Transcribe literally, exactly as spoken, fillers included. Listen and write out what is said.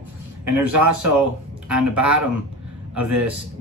And there's also on the bottom of this